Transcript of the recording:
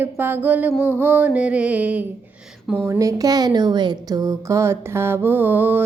পাগল মোহন রে, মন কেন এত কথা বলে।